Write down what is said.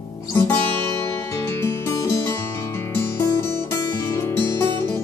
(no speech)